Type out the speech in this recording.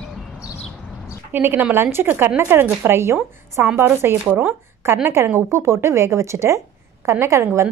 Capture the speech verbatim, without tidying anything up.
இன்றைக்கி நம்ம லஞ்சுக்கு கருணக்கிழங்கு ஃப்ரையும் சாம்பாரும் செய்ய போகிறோம். கருணக்கிழங்கு உப்பு போட்டு வேக வச்சுட்டு கருணக்கிழங்கு வந்து.